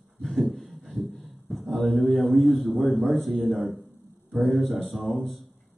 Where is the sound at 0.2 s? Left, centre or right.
Centre.